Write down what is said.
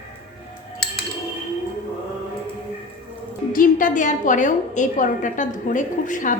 ডিমটা দেওয়ার পরেও এই পরোটাটা ধরে খুব।